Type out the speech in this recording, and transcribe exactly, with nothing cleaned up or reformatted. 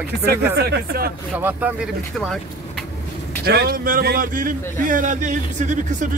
Kısa kısa kısa. Sabahtan beri bittim abi. Canan Hanım merhabalar diyelim. Bir herhalde elbisede bir kısa bir